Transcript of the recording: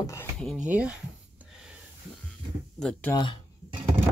In here that.